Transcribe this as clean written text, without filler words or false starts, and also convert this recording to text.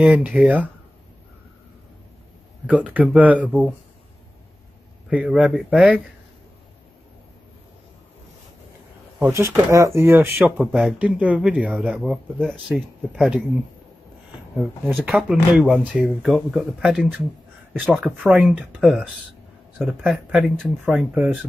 End here, we've got the convertible Peter Rabbit bag. I just got out the shopper bag. Didn't do a video of that one, but that's the Paddington. There's a couple of new ones here we've got. We've got the Paddington, it's like a framed purse. So the Paddington framed purse.